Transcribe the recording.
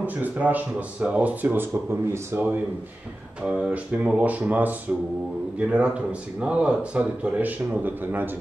Mučio strašno sa osciloskopom i sa ovim što ima lošu masu generatorom signala, sad je to rešeno, dakle nađen.